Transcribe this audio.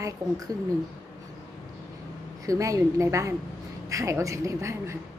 กรงครึ่งหนึ่ง คือแม่อยู่ในบ้าน ถ่ายออกจากในบ้านมา